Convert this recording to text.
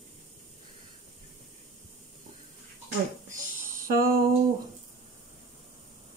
Like so.